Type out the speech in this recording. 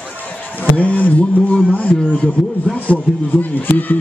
And one more reminder, the boys basketball team is looking 50.